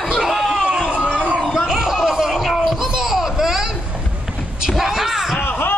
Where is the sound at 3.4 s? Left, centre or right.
Centre.